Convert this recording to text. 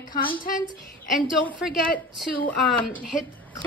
Content, and don't forget to hit.